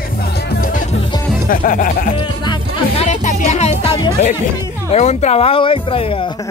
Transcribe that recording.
De verdad, cargar esta vieja está bien. Es un trabajo extra ya.